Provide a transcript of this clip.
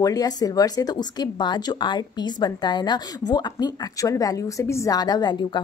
Gold या silver से, तो उसके बाद जो आर्ट पीस बनता है ना वो अपनी एक्चुअल वैल्यू से भी ज़्यादा वैल्यू का।